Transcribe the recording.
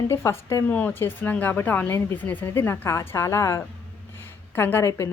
అంటే first time చేస్తున్నాం కాబట్టి ఆన్లైన్ బిజినెస్ అనేది నాకు చాలా కంగారు అయిపోయింది.